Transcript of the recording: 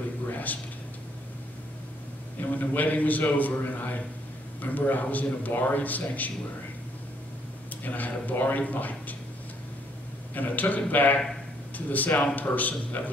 Grasped it. And when the wedding was over, and I remember I was in a borrowed sanctuary, and I had a borrowed mic, and I took it back to the sound person that was